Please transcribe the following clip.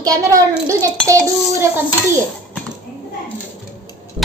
Camera ಉಂಡು ನೆತ್ತೆ ದೂರ ಕಂತಿದೀಯೆ.